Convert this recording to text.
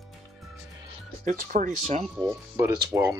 It's pretty simple, but it's well